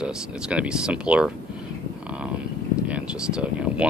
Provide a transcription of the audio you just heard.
It's going to be simpler and just you know, one.